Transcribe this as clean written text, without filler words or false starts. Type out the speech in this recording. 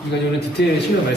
그러니까 이런 디테일에 신경 많이.